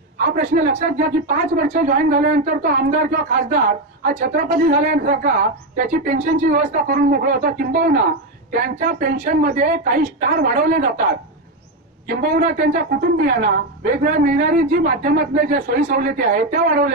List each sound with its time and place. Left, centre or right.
0.6 s speech: right
12.1 s speech: right